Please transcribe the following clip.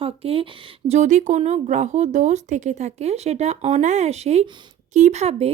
ছকে যদি কোনো গ্রহ দোষ থেকে থাকে সেটা অনায়াসেই কীভাবে